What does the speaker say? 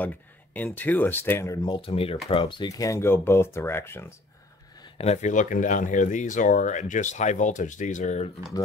Into a standard multimeter probe, so you can go both directions. And if you're looking down here, these are just high voltage. These are